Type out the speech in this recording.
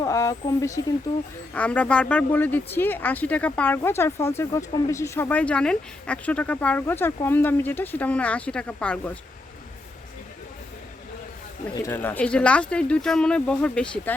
কম বেশি কিন্তু আমরা বারবার বলে দিচ্ছি 80 টাকা পার গজ। আর ফলসের গজ কম বেশি সবাই জানেন 100 টাকা পার গজ, আর কম দামি যেটা সেটা মনে হয় 80 টাকা পার গজ। এই যে লাস্ট, এই দুইটার মনে হয় বহর বেশি, তাই।